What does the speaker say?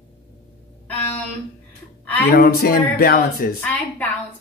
You know what I'm saying? Balances. I balance.